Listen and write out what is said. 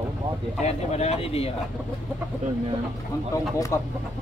แทนเทวดาได้ดีครับ สวยงาม มันตรงปกกับ